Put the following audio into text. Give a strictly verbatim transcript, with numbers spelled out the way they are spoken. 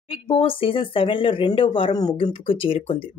Big boss season సెవెన్లో రెండో వారం ముగింపుకు చేరుకుంది.